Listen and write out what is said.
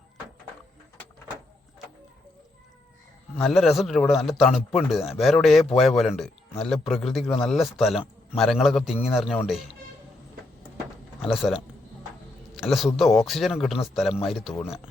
നല്ല രസമുണ്ട് ഇവിടെ, നല്ല തണുപ്പുണ്ട്, വേറെ എവിടെയേ പോയ പോലെ ഉണ്ട്. നല്ല പ്രകൃതിക്ക് നല്ല സ്ഥലം, മരങ്ങളൊക്കെ തിങ്ങി നിറഞ്ഞുകൊണ്ടേ നല്ല സ്ഥലം, നല്ല ശുദ്ധ ഓക്സിജനും കിട്ടുന്ന സ്ഥലം മാതിരി തോന്നുക.